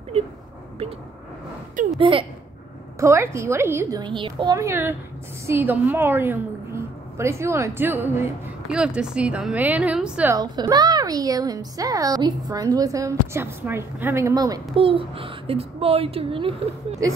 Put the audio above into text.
Porky, what are you doing here? Oh, I'm here to see the Mario movie. But if you want to do it, you have to see the man himself. Mario himself? We friends with him? Stop, Smarty. I'm having a moment. Oh, it's my turn. This